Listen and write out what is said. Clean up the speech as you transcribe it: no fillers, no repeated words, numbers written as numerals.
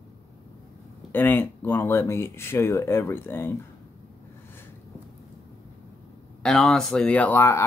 It ain't going to let me show you everything. And honestly,